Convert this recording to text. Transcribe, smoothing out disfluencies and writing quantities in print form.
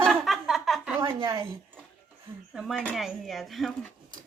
หน่อไม้ใหญ่ หน่อไม้ใหญ่เหี่ยซ้ำ